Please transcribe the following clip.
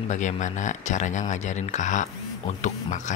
Bagaimana caranya ngajarin KH untuk makan.